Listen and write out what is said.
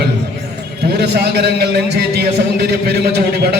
പൂരസാഗരങ്ങൾ നെഞ്ചേറ്റിയ സൗന്ദര്യ പെരുമ ചൂടി.